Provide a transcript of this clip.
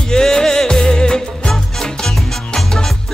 Yeah.